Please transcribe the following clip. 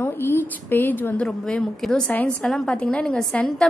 Each page வந்து ரொம்பவே முக்கியம். அதுவும் சயின்ஸ்லலாம் பார்த்தீங்கன்னா நீங்கள் சென்டம்.